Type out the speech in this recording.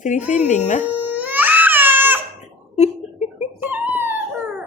Feeling-feeling lah.